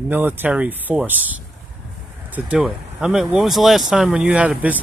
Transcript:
Military force to do it. I mean, when was the last time when you had a business?